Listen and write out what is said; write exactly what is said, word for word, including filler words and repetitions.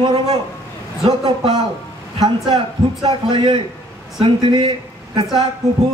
Orobo joto pal thansa thupsa khlaiye chwng tini kwchak kuphur.